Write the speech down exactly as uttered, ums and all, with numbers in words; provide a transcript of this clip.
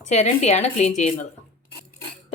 ചിരണ്ടിയാണ് clean ചെയ്യുന്നത്.